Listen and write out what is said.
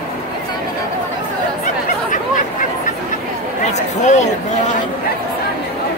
That's cold, man.